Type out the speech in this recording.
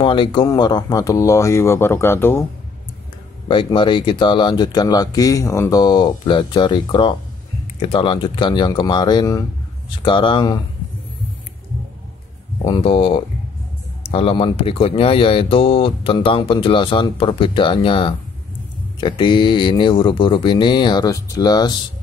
Assalamualaikum warahmatullahi wabarakatuh. Baik, mari kita lanjutkan lagi untuk belajar Iqra. Kita lanjutkan yang kemarin. Sekarang untuk halaman berikutnya yaitu tentang penjelasan perbedaannya. Jadi ini huruf-huruf ini harus jelas.